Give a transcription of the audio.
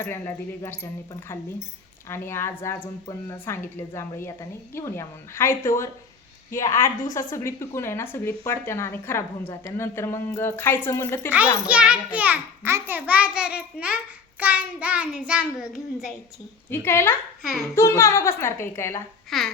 सगळ्यांना दिली, घरच्यांनी पण खाल्ली. आणि आज अजून पण सांगितले जांभळे येताना घेऊन या म्हणून. हाय तवर हे 8 दिवसात सगळी पिकून आहे ना, सगळी पडते ना आणि खराब होऊन जाते. नंतर मग खायचं म्हणलं तरी जांभळं नाही भेटायचं. आता बाजारात ना कांदा आणि जांभळं घेऊन जायची. विकायला? हा. तू मामा बसणार का विकायला? हा.